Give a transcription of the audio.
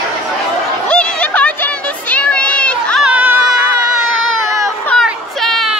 We did part 10 of the series! Oh, part 10!